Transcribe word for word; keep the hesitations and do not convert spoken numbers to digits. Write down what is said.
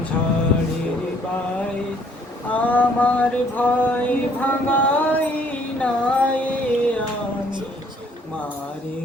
ঝড়ের বায় আমার ভয় ভাঙাই নাই আমি মারে।